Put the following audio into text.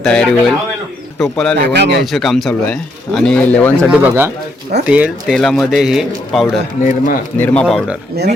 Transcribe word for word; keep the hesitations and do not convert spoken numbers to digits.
तयारी होईल. टोपाला लेवण घ्यायचं काम चालू आहे आणि लेवणसाठी बघा तेल, तेलामध्ये हे पावडर निरमा, निरमा पावडर.